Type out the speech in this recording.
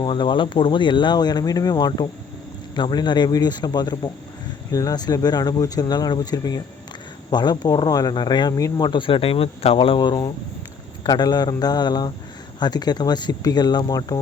அந்த வலை போடும்போது எல்லா வகையான மீனுமே மாட்டும். நம்மளே நிறைய வீடியோஸ்லாம் பார்த்துருப்போம். இல்லைனா சில பேர் அனுபவிச்சிருந்தாலும் அனுபவிச்சிருப்பீங்க. வலை போடுறோம், அதில் நிறையா மீன் மாட்டும். சில டைமு தவளை வரும், கடலாக இருந்தால் அதெல்லாம் அதுக்கேற்ற மாதிரி சிப்பிகள்லாம் மாட்டும்.